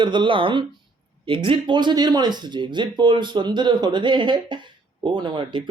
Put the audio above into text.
Exit போல்ஸே தீர்மானிச்சிருச்சு. Exit poles வந்துற உடனே ஓ நம்ம.